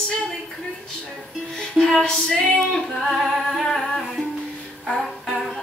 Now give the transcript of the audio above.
Silly creature passing by.